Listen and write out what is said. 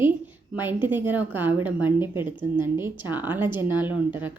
మా ఇంటి దగ్గర ఒక ఆవిడ బండి పెడుతుందండి. చాలా జనాలు ఉంటారు.